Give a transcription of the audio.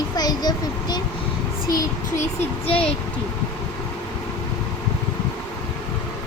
5 za 15, 3 6 za 18.